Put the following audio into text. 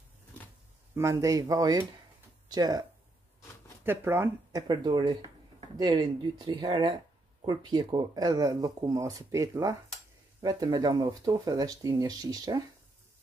Mandej vajin që tepron e përdori deri në 2-3 here kur pjeku edhe llokuma ose petulla, vetëm e la me u ftof edhe shti një shishe.